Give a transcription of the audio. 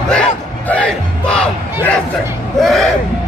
1, 3, 4, 6,